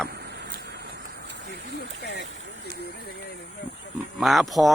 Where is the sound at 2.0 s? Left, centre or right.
Left.